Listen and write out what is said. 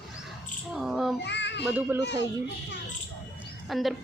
બધું પેલું થઈ ગયું અંદર.